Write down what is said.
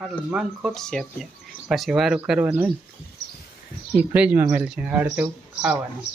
આટલું માન ખોટશે અત્યારે. પાછી વારું કરવાનું હોય ને, એ ફ્રીજમાં મેલ છે, અડધું ખાવાનું.